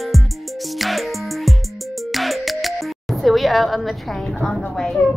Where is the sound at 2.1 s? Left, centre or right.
Centre.